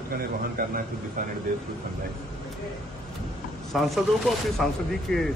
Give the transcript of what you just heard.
का निर्वहन करना है, कुछ दिशा निर्देश कुछ समझाएं। सांसदों को अपनी सांसदी के